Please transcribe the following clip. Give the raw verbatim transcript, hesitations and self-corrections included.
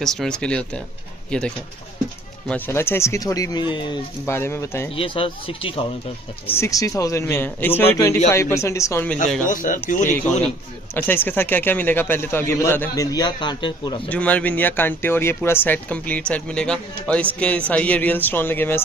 Customers के लिए होते हैं। ये देखें माशाल्लाह। अच्छा, इसकी थोड़ी बारे में बताएं। ये sir sixty thousand का। सिक्सटी थाउजेंड में है, इसमें भी twenty five percent discount मिल जाएगा। सर क्यों नहीं, क्यों नहीं। अच्छा, इसके साथ क्या क्या मिलेगा पहले तो आप ये बता दें। बिंदिया कांटे पूरा, झुमर बिंदिया कांटे और ये पूरा set complete set मिलेगा। और इसके साथ ये रियल स्टोन लगे हुए हैं।